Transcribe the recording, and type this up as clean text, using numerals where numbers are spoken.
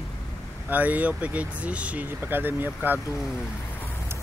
Aí eu peguei e desisti de ir pra academia por causa do.